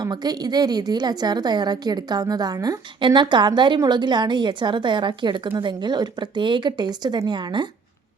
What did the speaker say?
നമുക്ക് ഇതേ രീതിയിൽ അച്ചാർ തയ്യാറാക്കി എടുക്കാവുന്നതാണ്. എന്നാൽ കാന്താരി മുളകിലാണ് ഈ അച്ചാർ തയ്യാറാക്കി എടുക്കുന്നതെങ്കിൽ ഒരു പ്രത്യേക ടേസ്റ്റ് തന്നെയാണ്.